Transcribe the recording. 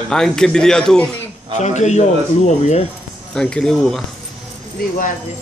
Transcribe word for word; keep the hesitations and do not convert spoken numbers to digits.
Anche Briatore. C'è anche io l'uovo, eh? Anche le uova. Lì guardi.